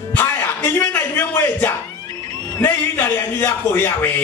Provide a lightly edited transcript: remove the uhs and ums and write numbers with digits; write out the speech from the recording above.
Haya, inyuĩ na inyuĩ mwĩ nja, nĩ ihinda rĩanyu rĩa kũhĩa wega.